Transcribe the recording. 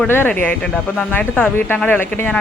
Ready ആയിട്ടുണ്ട്. അപ്പോൾ നന്നായിട്ട് തവിയിട്ട് അങ്ങോട്ട് ഇളക്കിയിട്ട് ഞാൻ.